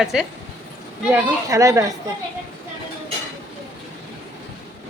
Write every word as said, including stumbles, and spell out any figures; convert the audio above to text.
আছে, দিয়ে এখন খেলায় ব্যস্ত।